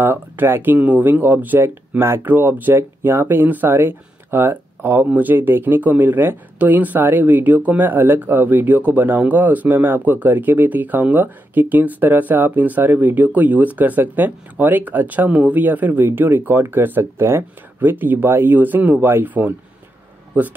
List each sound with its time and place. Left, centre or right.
0.0 s speech: right